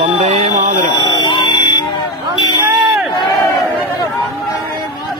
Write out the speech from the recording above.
Vande Mataram.